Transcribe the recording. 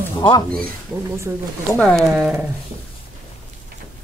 好啊。冇水喎。咁。